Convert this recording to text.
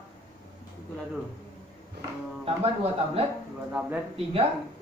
Itulah dulu. Tambah 2 tablet. 2 tablet. 3.